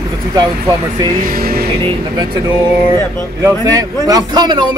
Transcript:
It's a 2012 Mercedes. It ain't an Aventador. Yeah, but you know what I'm saying? But I'm coming on.